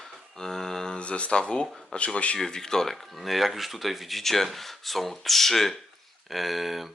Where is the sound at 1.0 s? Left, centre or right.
Left.